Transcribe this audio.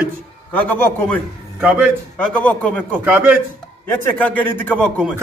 Kaga ba komai. Kabeji. Kaga ba komai ko. Kabeji. Ya ce ka gani duka ba komai.